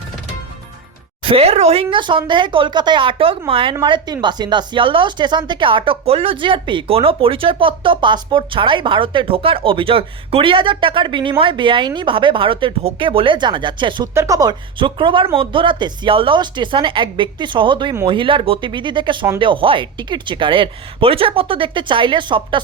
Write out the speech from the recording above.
ফের রোহিঙ্গা সন্দেহে কলকাতায় আটক মায়ানমারের তিন বাসিন্দা। শিয়ালদহ স্টেশন থেকে আটক করল জিআরপি। কোনো পরিচয়পত্র, পাসপোর্ট ছাড়াই ভারতে ঢোকার অভিযোগ। 20,000 টাকার বিনিময়ে বেআইনিভাবে ভারতে ঢোকে বলে জানা যাচ্ছে। সূত্রের খবর, শুক্রবার মধ্যরাতে শিয়ালদহ স্টেশনে এক ব্যক্তি সহ দুই মহিলার গতিবিধি দেখে সন্দেহ হয় টিকিট চেকারের। পরিচয়পত্র দেখতে চাইলে সবটা।